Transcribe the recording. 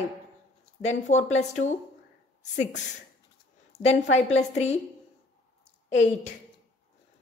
Then 4 plus 2, 6. Then 5 plus 3, 8.